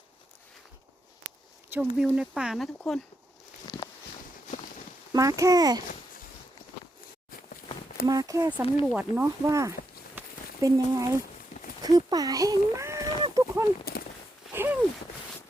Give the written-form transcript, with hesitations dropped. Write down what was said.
ชมวิวในป่านะทุกคน มาแค่สำรวจเนาะว่าเป็นยังไง คือป่าแห้งมากทุกคน แห้ง